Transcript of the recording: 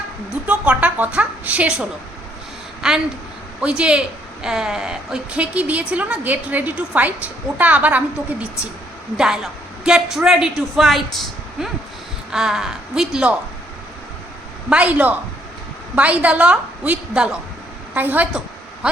দুটো কটা কথা শেষ হলো। অ্যান্ড ওই যে ওই খেকি দিয়েছিল না, get ready to fight, ওটা আবার আমি তোকে দিচ্ছি dialogue, get ready to fight with law, by law, by the law, with the law. তাই হয়তো।